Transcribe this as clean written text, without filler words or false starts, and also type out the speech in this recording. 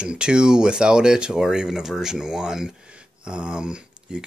2 without it, or even a version 1. You